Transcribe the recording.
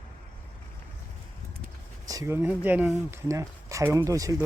지금 현재는 그냥 다용도실로.